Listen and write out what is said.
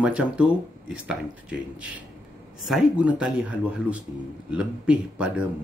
Macam tu, it's time to change. Saya guna tali halus-halus ni lebih pada.